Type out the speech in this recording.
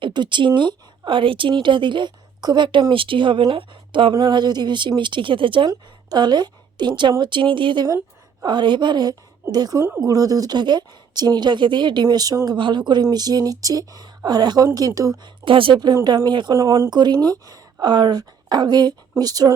একটু চিনি। আর এই চিনিটা দিলে খুব একটা মিষ্টি হবে না, তো আপনারা যদি বেশি মিষ্টি খেতে চান তাহলে 3 চামচ চিনি দিয়ে দেবেন। আর এবারে দেখুন গুঁড়ো দুধটাকে চিনিটাকে দিয়ে ডিমের সঙ্গে ভালো করে মিশিয়ে নিচ্ছি। আর এখন কিন্তু গ্যাসের ফ্লেমটা আমি এখনও অন করিনি। আর আগে মিশ্রণ।